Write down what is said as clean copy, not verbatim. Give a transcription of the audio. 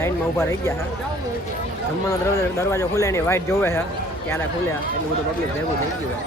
લાઈનમાં ઊભા રહી ગયા છે. જમવાનો દરવાજો ખુલે ને વાઈટ જોવે છે ક્યારે ખુલે. એટલું બધું પબ્લિક ભેગું થઈ ગયું છે.